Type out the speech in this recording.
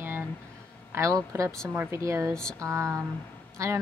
And I will put up some more videos. I don't